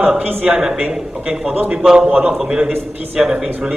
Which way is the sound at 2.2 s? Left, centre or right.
Centre.